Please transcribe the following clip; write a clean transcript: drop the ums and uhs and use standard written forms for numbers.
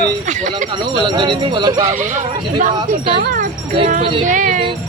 Walang ano, walang ganito, walang camera. Si Diwata, Sikat. daig pa niya yung Grabe. presidente.